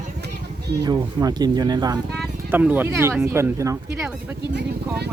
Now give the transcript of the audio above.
อยู่มากินอยู่ในร้านตำรวจยิงเพิ่นพี่น้อง ที่แรกว่าจะไปกินอยู่ริมคลอง.